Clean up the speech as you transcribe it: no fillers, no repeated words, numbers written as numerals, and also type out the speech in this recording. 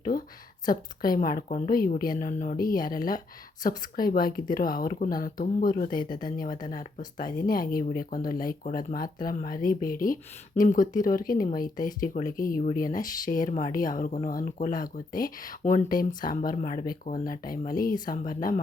Subscribe ಮಾಡಿಕೊಂಡು ಈ ವಿಡಿಯೋನ ನೋಡಿ. ಯಾರೆಲ್ಲ ಸಬ್ಸ್ಕ್ರೈಬ್ ಆಗಿದ್ದೀರೋ ಅವ್ರಿಗೂ ನಾನು ತುಂಬ ಹೃದಯದ ಧನ್ಯವಾದನ ಅರ್ಪಿಸ್ತಾ ಇದ್ದೀನಿ. ಹಾಗೆ ಈ ವಿಡಿಯೋಕ್ಕೊಂದು ಲೈಕ್ ಕೊಡೋದು ಮಾತ್ರ ಮರಿಬೇಡಿ. ನಿಮ್ಗೆ ಗೊತ್ತಿರೋರಿಗೆ, ನಿಮ್ಮ ಹಿತೈಷಿಗಳಿಗೆ ಈ ವಿಡಿಯೋನ ಶೇರ್ ಮಾಡಿ, ಅವ್ರಿಗೂ ಅನುಕೂಲ ಆಗುತ್ತೆ. ಒನ್ ಟೈಮ್ ಸಾಂಬಾರು ಮಾಡಬೇಕು ಅನ್ನೋ ಟೈಮಲ್ಲಿ ಈ ಸಾಂಬಾರನ್ನ.